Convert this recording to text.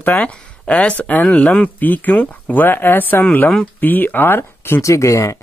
है SN लंब PQ व SM लंब PR खींचे गए हैं।